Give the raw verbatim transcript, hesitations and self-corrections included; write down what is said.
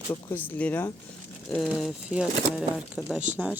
dokuz lira e, fiyatları arkadaşlar.